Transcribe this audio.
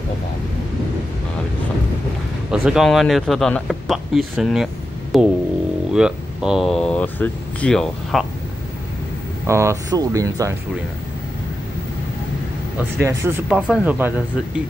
我是刚刚列车到了110年5月29号，树林站树林，20点48分，所拍的是一。